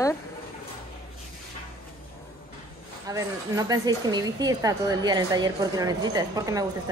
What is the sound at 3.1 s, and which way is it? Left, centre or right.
Speech, centre.